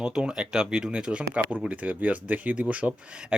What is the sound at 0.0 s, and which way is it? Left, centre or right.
Speech, centre.